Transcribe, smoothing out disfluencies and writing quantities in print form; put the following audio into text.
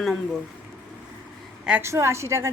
নম্বর। 180 টাকা।